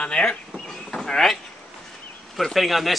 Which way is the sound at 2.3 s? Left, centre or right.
Centre.